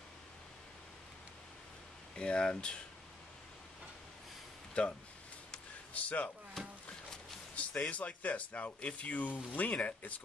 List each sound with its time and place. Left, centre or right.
2.1 s speech: left
4.8 s speech: left
5.9 s speech: left
6.6 s a sound: centre
7.6 s a sound: left
7.9 s speech: left